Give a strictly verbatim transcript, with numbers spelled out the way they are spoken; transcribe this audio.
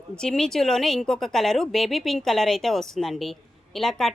జిమ్మీచూలోనే ఇంకొక colour baby pink colour అయితే వస్తుందండి. ఇలా కట్.